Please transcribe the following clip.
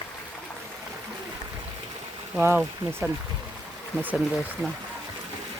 Wow, may sunrise na.